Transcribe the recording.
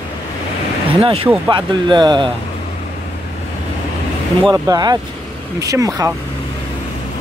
هنا نشوف بعض المربعات مشمخة.